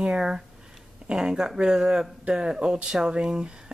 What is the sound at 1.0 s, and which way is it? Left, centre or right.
Speech, centre.